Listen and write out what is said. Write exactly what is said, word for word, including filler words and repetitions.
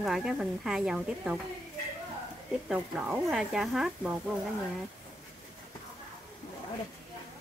Rồi cái mình thay dầu tiếp tục. Tiếp tục đổ ra cho hết bột luôn cả nhà. Đổ đi.